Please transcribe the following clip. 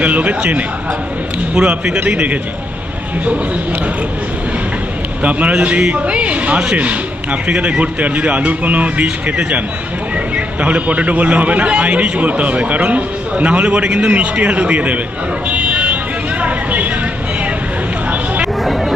লোকে চেনে, পুরো আফ্রিকাতেই দেখেছি। তো আপনারা যদি আসেন আফ্রিকাতে ঘুরতে আর যদি আলুর কোনো ডিশ খেতে চান, তাহলে পটেটো বললে হবে না, আইরিশ বলতে হবে, কারণ না হলে পরে কিন্তু মিষ্টি আলু দিয়ে দেবে।